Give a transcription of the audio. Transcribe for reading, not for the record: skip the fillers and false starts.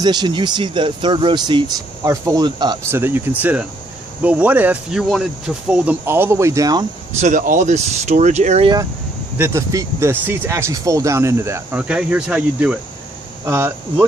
Position, you see the third row seats are folded up so that you can sit in them. But what if you wanted to fold them all the way down so that all this storage area, that the seats actually fold down into that? Okay, here's how you do it. Look.